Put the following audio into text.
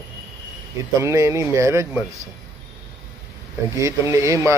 એ તમને એની મેરે જ મળશે, કારણ કે એ તમને એ માર્ગ.